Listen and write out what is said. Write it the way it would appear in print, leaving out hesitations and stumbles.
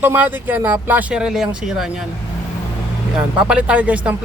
Automatic yan na flasher relay ang sira niyan. Yan, papalit tayo guys ng